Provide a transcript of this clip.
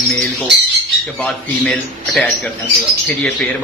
Mail को, उसके बाद फीमेल अटैच करते हैं, उसके बाद फिर ये पेयर।